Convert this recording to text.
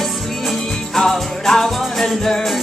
Sweetheart, I wanna learn.